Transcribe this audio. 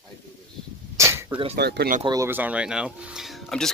I do this. We're gonna start putting our coilovers on right now. I'm just